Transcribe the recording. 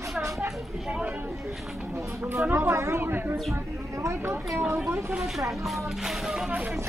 Sono qua. Le vuoi tutte o vuoi solo tre?